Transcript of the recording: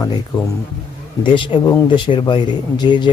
আলাইকুম। দেশ এবং দেশের বাইরে যে যে।